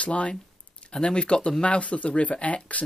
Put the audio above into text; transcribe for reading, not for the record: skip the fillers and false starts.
Line. And then we've got the mouth of the River Exe.